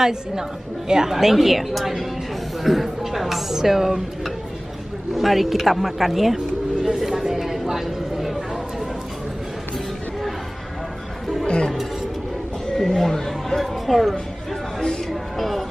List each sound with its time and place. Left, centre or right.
0.0 s a woman's voice: centre
6.3 s a sound: centre
11.4 s music: left
12.7 s speech: centre
13.6 s speech: centre
15.0 s a sound: centre